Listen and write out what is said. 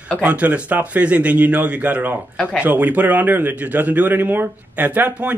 Until it stops fizzing, then you know you got it all. So when you put it on there and it just doesn't do it anymore, at that point,